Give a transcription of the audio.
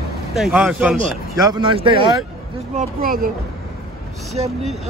Thank you so much. Y'all have a nice day, all right? This is my brother, 70.